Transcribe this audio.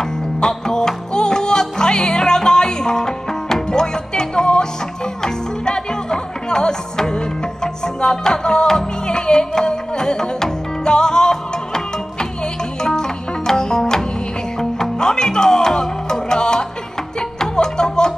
あの子は帰らないと言ってどうして忘らりょす姿の見えぬ岸壁に涙こらえてとぼとぼ。